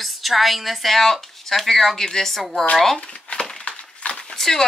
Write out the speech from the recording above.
Trying this out, so I figure I'll give this a whirl. Two